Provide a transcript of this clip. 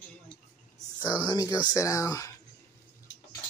So let me go sit down.